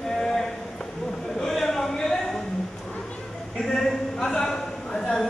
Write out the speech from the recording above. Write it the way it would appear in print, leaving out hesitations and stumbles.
दोन आमगेले. कितें? काजार. काजार.